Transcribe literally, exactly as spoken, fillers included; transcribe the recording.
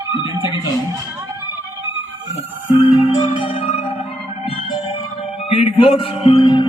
Ten seconds ஆகும். Ready, four.